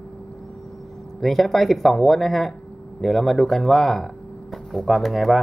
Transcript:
ตัวนี้ใช้ไฟ 12 โวลต์นะฮะ เดี๋ยวเรามาดูกันว่า อุปกรณ์เป็นไงบ้าง